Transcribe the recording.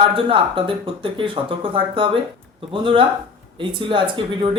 তার জন্য আপনাদের প্রত্যেককেই সতর্ক থাকতে হবে। তো বন্ধুরা, এই ছিল আজকে ভিডিওটি।